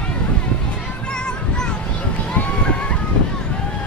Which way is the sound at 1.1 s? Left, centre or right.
Centre.